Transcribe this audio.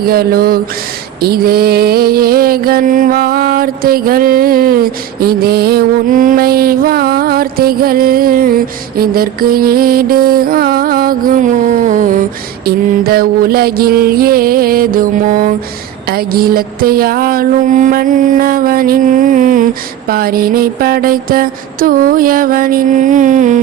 இதே ஏகன் வார்த்தைகள், இதே உண்மை வார்த்தைகள், இதற்கு ஈடு ஆகுமோ இந்த உலகில் ஏதுமோ? அகிலத்தை ஆளும் மன்னவனின், பாரினை படைத்த தூயவனின்.